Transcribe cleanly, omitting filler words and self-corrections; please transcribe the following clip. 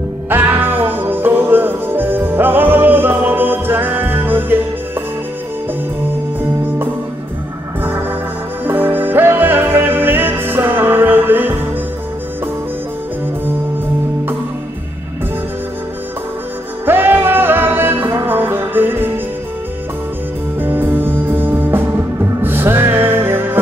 I wanna go there. I wanna go there one more time again. Where every lips are relief. Where will I live harmony? Singing.